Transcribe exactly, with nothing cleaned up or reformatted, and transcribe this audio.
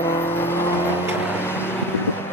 (no speech)